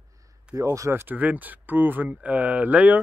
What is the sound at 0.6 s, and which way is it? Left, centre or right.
Speech, right.